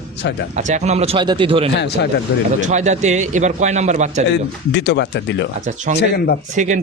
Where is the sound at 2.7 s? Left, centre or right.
Right.